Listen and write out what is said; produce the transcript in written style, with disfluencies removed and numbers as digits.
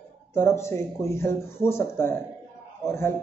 तरफ से कोई हेल्प हो सकता है और हेल्प।